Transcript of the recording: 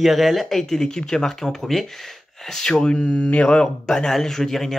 Villarreal a été l'équipe qui a marqué en premier sur une erreur banale, je veux dire une